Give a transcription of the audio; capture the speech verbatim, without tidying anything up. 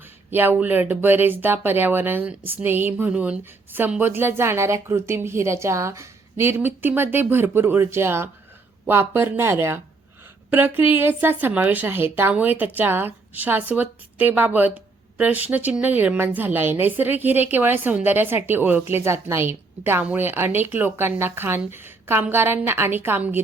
याउलट, बरेचदा पर्यावरणस्नेही म्हणून संबोधल्या जाणाऱ्या कृत्रिम हिऱ्याच्या निर्मितीमध्ये भरपूर ऊर्जा वापरणाऱ्या प्रक्रियेचा समावेश आहे. त्यामुळे त्याच्या शाश्वततेबाबत प्रश्नचिन्ह निर्माण झालं आहे. नैसर्गिक हिरे केवळ सौंदर्यासाठी ओळखले जात नाही. त्यामुळे अनेक लोकांना, खाण कामगारांना आणि कामगिरी.